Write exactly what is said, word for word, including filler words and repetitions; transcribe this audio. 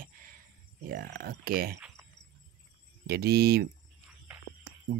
Ya, oke. Jadi.